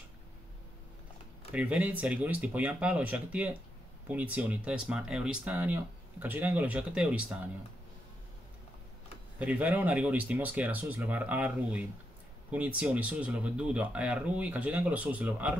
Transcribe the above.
Per il Venezia, rigoristi Pohjanpalo, Jactier, punizioni Tessmann e Oristanio, calcio d'angolo Jactier e Oristanio. Per il Verona, rigoristi Mosquera, Suslov, Harroui, punizioni Suslov, Duda e Harroui, calcio d'angolo Suslov, Harroui.